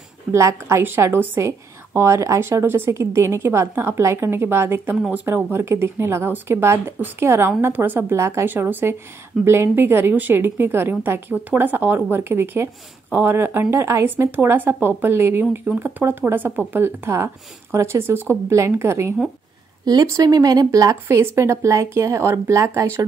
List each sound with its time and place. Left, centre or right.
0.3 s a woman's voice: right
19.8 s speech: right
20.1 s speech: right